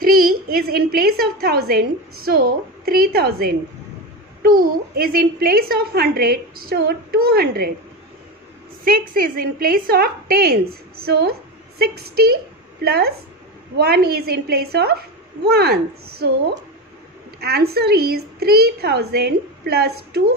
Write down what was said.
3 is in place of 1000, so 3000. 2 is in place of 100, so 200. 6 is in place of tens, so 60 plus 1 is in place of 1. So answer is 3000 plus 2.